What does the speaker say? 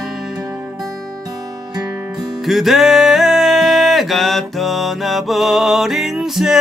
그대가 떠나버린.